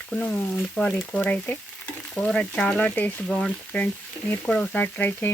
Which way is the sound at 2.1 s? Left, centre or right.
Centre.